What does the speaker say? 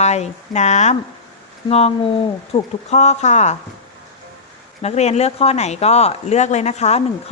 น้ำ งองู ถูกทุกข้อค่ะ นักเรียนเลือกข้อไหนก็เลือกเลยนะคะ 1